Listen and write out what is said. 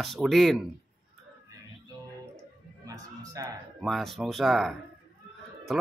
Mas Udin. Yang itu Mas Musa. Mas Musa.